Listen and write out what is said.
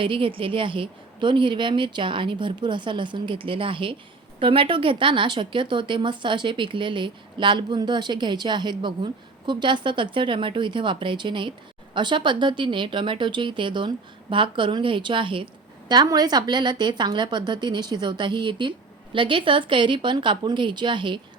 कैरी घेतलेली आहे, 2 हिरव्या मिरच्या आणि भरपूर असा लसूण घेतलेला आहे. टोमॅटो घेताना शक्यतो ते मस्त असे पिकलेले लालबुंद असे घ्यायचे आहेत बघून. खूप जास्त कच्चे टोमॅटो इथे वापरायचे नाहीत. अशा पद्धतीने टोमॅटोचे इथे 2 भाग करून घ्यायचे आहेत, त्यामुळेच आपल्याला ते चांगल्या पद्धतीने शिजवताही येतील. लगेचच कैरी पण कापून घ्यायची आहे.